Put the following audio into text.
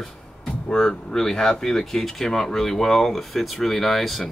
We're really happy. The cage came out really well. The fit's really nice, and